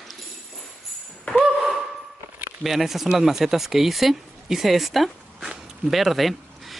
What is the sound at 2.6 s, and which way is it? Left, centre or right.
Speech, centre.